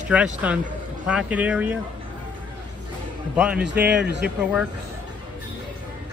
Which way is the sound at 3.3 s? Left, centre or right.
Centre.